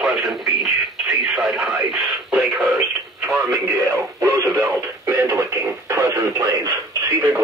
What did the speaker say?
Pleasant Beach, Seaside Heights, Lakehurst, Farmingdale, Roosevelt, Mantoloking, Pleasant Plains, Cedar